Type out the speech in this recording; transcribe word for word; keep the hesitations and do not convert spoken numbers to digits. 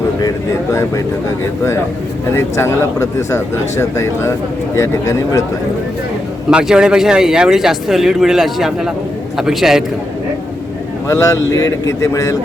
भेट देतो आहे, बैठका घेतो आहे आणि एक चांगला प्रतिसाद रक्षाताईला या ठिकाणी मिळतो आहे. मागच्या वेळेपेक्षा यावेळी जास्त लीड मिळेल अशी आपल्याला अपेक्षा आहेत का? मला लीड किती मिळेल?